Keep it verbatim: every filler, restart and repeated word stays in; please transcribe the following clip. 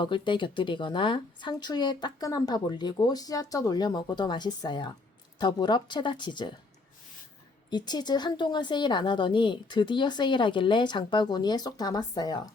먹을 때 곁들이거나 상추에 따끈한 밥 올리고 씨앗젓 올려 먹어도 맛있어요. 더블업 체다치즈. 이 치즈 한동안 세일 안 하더니 드디어 세일하길래 장바구니에 쏙 담았어요.